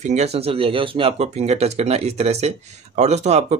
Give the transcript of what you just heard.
Finger sensor दिया गया, उसमें आपको फिंगर टच करना है इस तरह से। और दोस्तों आपको